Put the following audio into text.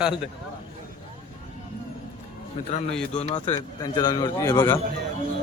चालतंय. मित्रांनो, ही दोन वासरं आहेत त्यांच्या दावणीवरती. हे बघा.